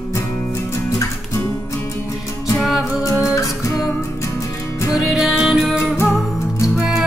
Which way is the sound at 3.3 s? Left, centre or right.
Left.